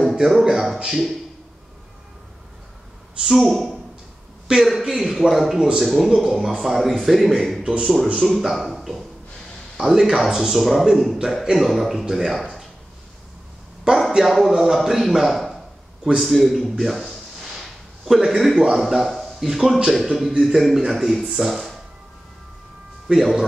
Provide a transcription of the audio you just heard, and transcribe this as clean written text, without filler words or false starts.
Interrogarci su perché il 41 secondo comma fa riferimento solo e soltanto alle cause sopravvenute e non a tutte le altre. Partiamo dalla prima questione dubbia, quella che riguarda il concetto di determinatezza. Vediamo tra